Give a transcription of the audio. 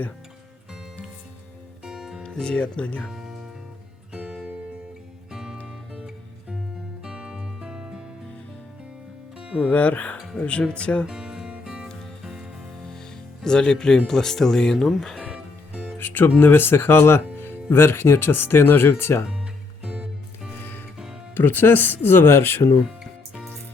З'єднання. Верх живця заліплюємо пластилином, щоб не висихала верхня частина живця. Процес завершено.